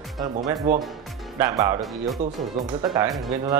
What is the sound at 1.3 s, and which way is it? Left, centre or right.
Speech, centre.